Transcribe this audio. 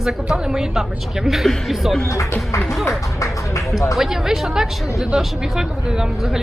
Закопали мої тапочки в пісок. Ну, потім вийшло так, що для того, щоб їх викопати, там взагалі.